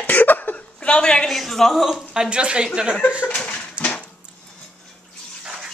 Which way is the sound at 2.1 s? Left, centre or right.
Right.